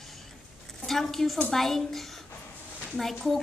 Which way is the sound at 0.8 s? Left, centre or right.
Centre.